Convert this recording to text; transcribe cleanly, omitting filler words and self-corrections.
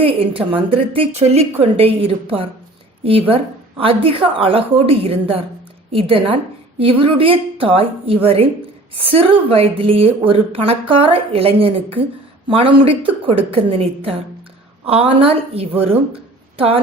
என்ற மந்திரத்தை சொல்லிக்கொண்டே இருப்பார். இவர் அதிக அழகோடு இருந்தார். இதனால் இவருடைய தாய் இவரை சிறு வயதிலேயே ஒரு பணக்கார இளைஞனுக்கு மணமுடித்து கொடுக்க நினைத்தார். ஆனால் இவரும் தான்.